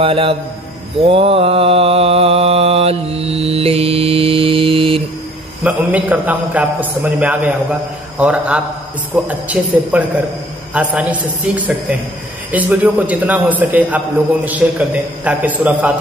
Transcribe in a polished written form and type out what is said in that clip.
वलद्दाल्लीन। मैं उम्मीद करता हूं कि आपको समझ में आ गया होगा और आप इसको अच्छे से पढ़कर आसानी से सीख सकते हैं। इस वीडियो को जितना हो सके आप लोगों में शेयर कर दें ताकि सूरह।